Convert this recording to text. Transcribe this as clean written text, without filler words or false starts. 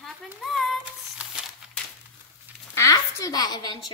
Happened next? After that adventure.